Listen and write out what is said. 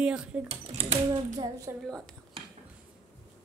החלק.